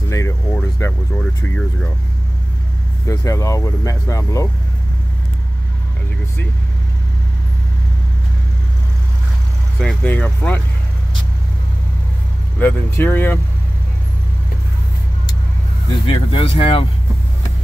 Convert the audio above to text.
Designated orders that was ordered 2 years ago. It does have all with the mats down below, as you can see. Same thing up front. Leather interior. This vehicle does have